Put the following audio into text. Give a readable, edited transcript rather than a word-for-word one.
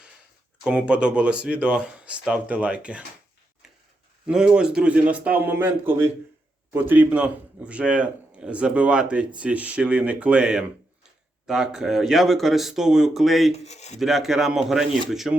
Кому подобалось відео, ставте лайки. Ну і ось, друзі, настав момент, коли потрібно вже забивати ці щілини клеєм. Так, я використовую клей для керамограніту. Чому?